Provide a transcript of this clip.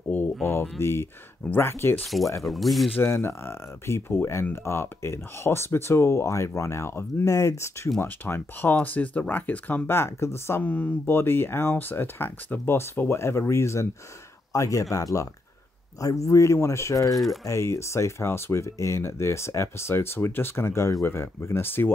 All of the rackets for whatever reason. People end up in hospital. I run out of meds. Too much time passes. The rackets come back because somebody else attacks the boss for whatever reason. I get bad luck. I really want to show a safe house within this episode, so we're just going to go with it. We're going to see what